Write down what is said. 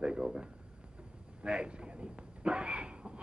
Take over. Thanks, Kenny.